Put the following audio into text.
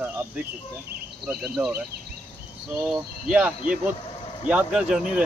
आप देख सकते हैं पूरा गंदा हो रहा है। सो या ये बहुत यादगार जर्नी।